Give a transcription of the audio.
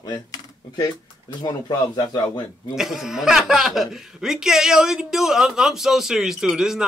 Man. Okay? I just want no problems after I win. We gonna put some money on this, man. We can't, yo, we can do it. I'm so serious too. This is not.